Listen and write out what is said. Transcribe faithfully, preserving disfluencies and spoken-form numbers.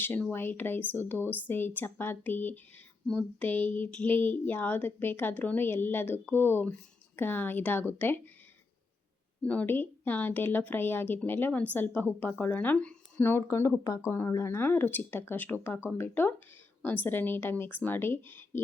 White rice, dosa, chapati, ಮುದ್ದೆ, ಇಡ್ಲಿ ಯಾವುದಕ್ಕೆ ಬೇಕಾದ್ರೂ ಎಲ್ಲದಕ್ಕೂ ಕ ಇದಾಗುತ್ತೆ ನೋಡಿ. ಅದೆಲ್ಲ ಫ್ರೈ ಆಗಿದ್ಮೇಲೆ ಒಂದು ಸ್ವಲ್ಪ ಉಪ್ಪು ಹಾಕ್ಕೊಳ್ಳೋಣ. ನೋಡಿಕೊಂಡು ಉಪ್ಪು ಹಾಕ್ಕೊಳ್ಳೋಣ, ರುಚಿಗೆ ತಕ್ಕಷ್ಟು ಉಪ್ಪು ಹಾಕ್ಕೊಂಬಿಟ್ಟು ಒಂದ್ಸರಿ ನೀಟಾಗಿ ಮಿಕ್ಸ್ ಮಾಡಿ.